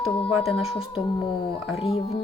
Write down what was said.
Активувати на шостому рівні.